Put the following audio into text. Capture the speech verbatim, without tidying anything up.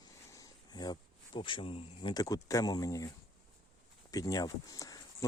Я, в общем, він таку тему мені підняв. Ну,